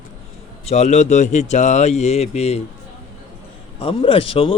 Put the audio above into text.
চলো দহে যাই এবে আমরা।